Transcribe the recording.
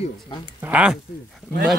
Ah.